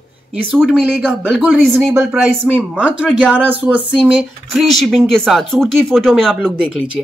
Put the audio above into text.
ये सूट मिलेगा बिल्कुल रीजनेबल प्राइस में, मात्र 1180 में फ्री शिपिंग के साथ। सूट की फोटो में आप लोग देख लीजिए।